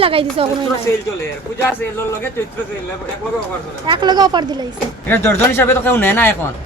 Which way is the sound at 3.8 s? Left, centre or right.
Centre.